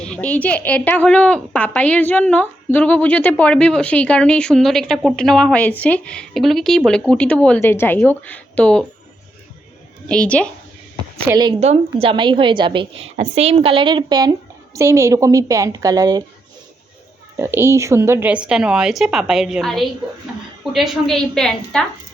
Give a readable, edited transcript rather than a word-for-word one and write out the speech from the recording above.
এই যে এটা হলো পাপাইয়ের জন্য, দুর্গাপুজোতে পরবে, সেই কারণেই সুন্দর একটা কুটি নেওয়া হয়েছে। এগুলোকে কী বলে, কুটি তো বলতে, যাই হোক। তো এই যে ছেলে একদম জামাই হয়ে যাবে। আর সেম কালারের প্যান্ট, সেম এইরকমই প্যান্ট কালারের। তো এই সুন্দর ড্রেসটা নেওয়া হয়েছে পাপাইয়ের জন্য। আর এই কুটের সঙ্গে এই প্যান্টটা।